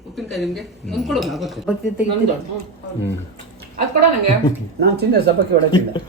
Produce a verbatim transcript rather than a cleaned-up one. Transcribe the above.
ಉಪ್ಪಿನಕಾಯಿ ನಿಮಗೆ ಒಂದು ಕೊಡು. ಭಕ್ತಿ ತೆಗಿತೀರಾ? ಹ್ಮ್. ಅದು ಕೊಡ ನಂಗೆ. ನಾನು ತಿಂದೆ, ಸಬ್ಬಕ್ಕಿ ವಡೆ ತಿಂದೆ.